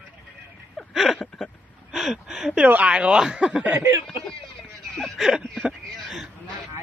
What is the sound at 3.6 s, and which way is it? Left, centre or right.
Speech, right.